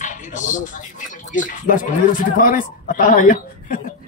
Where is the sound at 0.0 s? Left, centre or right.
Left.